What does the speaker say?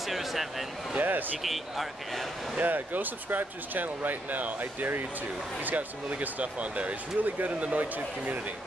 07. Yes. AKA RKL. Yeah, go subscribe to his channel right now. I dare you to. He's got some really good stuff on there. He's really good in the NoiTube community.